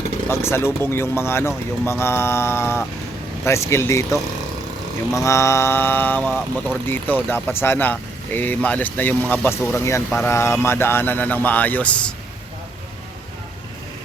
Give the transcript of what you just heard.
Pagsalubong yung mga ano, yung mga tricycle dito, yung mga motor dito, dapat sana eh maalis na yung mga basurang yan para madaanan na ng maayos.